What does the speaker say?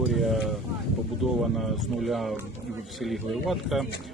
Побудована з нуля в селі Глеватка.